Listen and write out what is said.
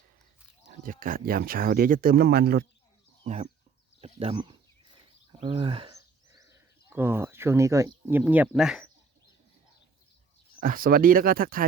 บรรยากาศยามเช้า เดี๋ยวจะเติมน้ำมันรถนะครับ รถดำ ก็ช่วงนี้ก็เงียบๆนะ อ่ะสวัสดีแล้วก็ทักทาย